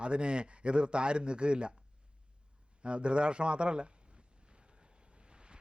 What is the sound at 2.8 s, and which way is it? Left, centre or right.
A man's voice, right.